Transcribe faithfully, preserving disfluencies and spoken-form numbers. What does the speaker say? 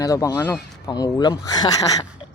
Na to pang ano, pang ulam.